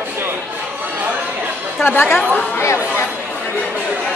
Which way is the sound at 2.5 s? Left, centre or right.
Left.